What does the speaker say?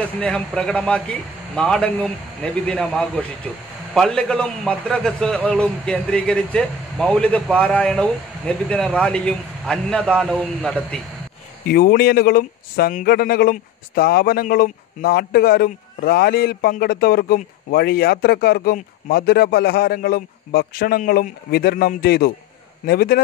സ്നേഹം പ്രകടമാക്കി നാടെങ്ങും നബിദിനം ആഘോഷിച്ചു. പള്ളികളും മദ്രസകളും കേന്ദ്രീകരിച്ച് മൗലിദ് പാരായണവും നബിദിന റാലിയും അന്നദാനവും നടത്തി. യൂണിയനുകളും സംഘടനകളും സ്ഥാപനങ്ങളും നാട്ടുകാരും റാലിയിൽ പങ്കെടുത്തവർക്കും വഴിയാത്രക്കാർക്കും മധുര പലഹാരങ്ങളും ഭക്ഷണങ്ങളും വിതരണം ചെയ്തു. നബിദിന.